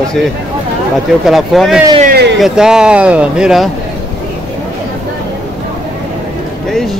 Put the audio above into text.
Sim, bateu aquela fome. Que tal? Mira. Que.